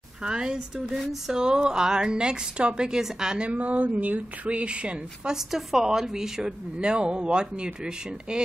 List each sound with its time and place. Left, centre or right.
0.2 s speech: centre
3.4 s speech: right
5.5 s speech: centre